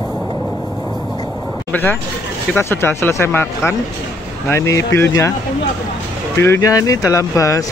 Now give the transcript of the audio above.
Pemirsa, kita sudah selesai makan. Nah, ini bilnya. Bilnya ini dalam bahasa